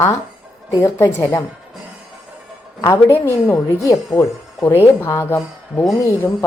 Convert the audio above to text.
ആ തീർത്ഥജലം അവിടെ നിന്നൊഴുകിയപ്പോൾ കുറേ ഭാഗം ഭൂമിയിലും.